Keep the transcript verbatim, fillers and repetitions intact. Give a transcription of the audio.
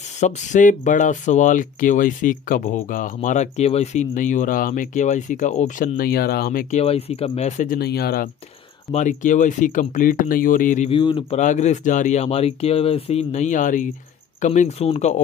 सबसे बड़ा सवाल, के वाई सी कब होगा? हमारा के वाई सी नहीं हो रहा, हमें के वाई सी का ऑप्शन नहीं आ रहा, हमें के वाई सी का मैसेज नहीं आ रहा, हमारी के Y C complete नहीं हो रही, review in progress जा रही है, हमारी के वाई सी नहीं आ रही, कमिंग सून का।